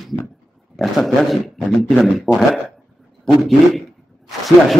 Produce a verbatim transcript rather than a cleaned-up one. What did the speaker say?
Essa tese é inteiramente correta, porque se a gente